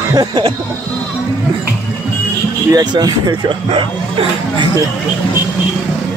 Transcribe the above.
Reaction देखो।